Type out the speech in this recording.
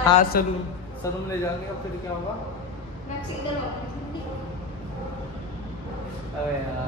हाँ salon, salon ले जाएंगे। अब फिर क्या होगा? अरे यार।